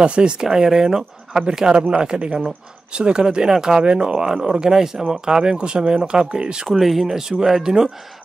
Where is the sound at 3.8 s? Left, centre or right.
Right.